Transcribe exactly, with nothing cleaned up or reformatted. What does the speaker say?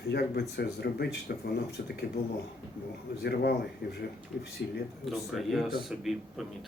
Як би це зробити, щоб воно все-таки було? Бо зірвали і вже і всі літо. все Добре, я літо. Собі помітив.